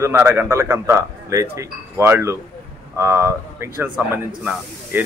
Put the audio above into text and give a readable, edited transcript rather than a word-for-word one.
5:30 గంటలకంతా లేచి వాళ్ళు పెన్షన్ సంబంధించిన.